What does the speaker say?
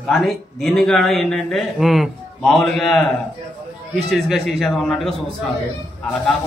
కానీ దీన్ని కూడా ఏంటంటే మామూలుగా పీస్టేజ్గా చేసేద్దాం అన్నట్టుగా చూస్తున్నారు. అలా కాకుండా.